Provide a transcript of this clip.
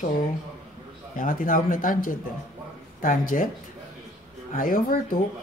So, kaya nga tinawag na tangent eh. Tangent, I over 2.